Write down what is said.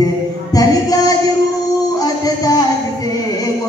Taligaa jiru adda taasisee.